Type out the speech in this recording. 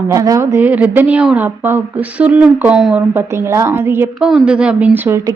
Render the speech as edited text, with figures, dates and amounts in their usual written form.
அதாவது ரிதன்யாவோட அப்பாவுக்கு சுள்ளுன்னு கோவம் வரும் பார்த்தீங்களா, அது எப்போ வந்தது அப்படின்னு சொல்லிட்டு.